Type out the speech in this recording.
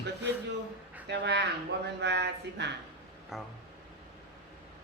ก็คิดอยู่ แต่ว่าบ่แม่นว่า 15 เอา